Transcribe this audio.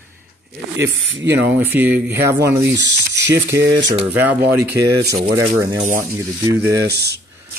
If you know, if you have one of these shift kits or valve body kits or whatever, and they're wanting you to do this,